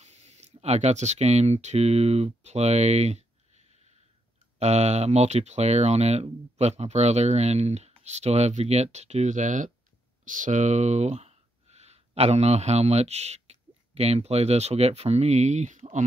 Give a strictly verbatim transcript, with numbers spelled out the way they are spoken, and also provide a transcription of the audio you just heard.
I got this game to play uh, multiplayer on it with my brother and still have yet to do that. So I don't know how much gameplay this will get from me on.